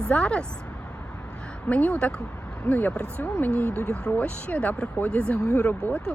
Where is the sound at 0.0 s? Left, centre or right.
Centre.